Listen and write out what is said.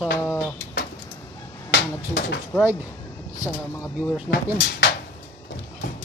Sa mga nagsusubscribe at sa mga viewers natin.